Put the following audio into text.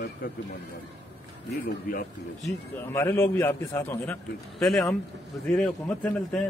ये लोग भी आपके जी, हमारे लोग भी आपके साथ होंगे ना। पहले हम वज़ीर हुकूमत से मिलते हैं।